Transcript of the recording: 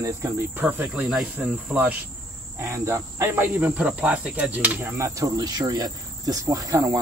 It's going to be perfectly nice and flush. And I might even put a plastic edging here. I'm not totally sure yet. Just kind of want.